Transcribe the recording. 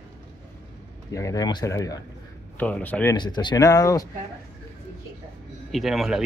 Y acá tenemos el avión. Todos los aviones estacionados. Y tenemos la